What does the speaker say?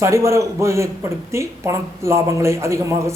சரிவர உபயோகப்படுத்தி பண லாபங்களை அதிகமாக.